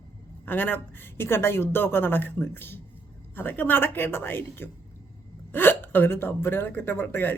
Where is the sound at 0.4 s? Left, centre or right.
Left.